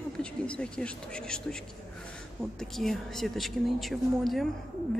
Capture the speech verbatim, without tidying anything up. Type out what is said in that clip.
Тапочки, всякие штучки, штучки. Вот такие сеточки нынче в моде.